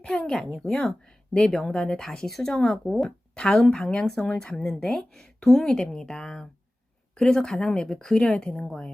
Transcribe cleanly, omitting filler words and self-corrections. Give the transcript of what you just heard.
실패한 게 아니고요. 내 명단을 다시 수정하고 다음 방향성을 잡는데 도움이 됩니다. 그래서 가상맵을 그려야 되는 거예요.